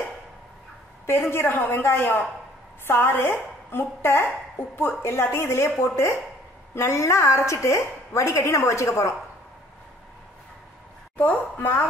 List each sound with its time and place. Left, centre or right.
1.3 s a woman's voice: left
11.5 s a woman's voice: left